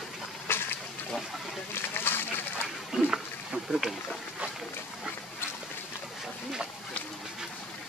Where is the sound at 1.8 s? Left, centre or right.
Left.